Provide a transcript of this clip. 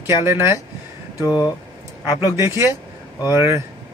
क्या लेना है, तो आप लोग देखिए। और।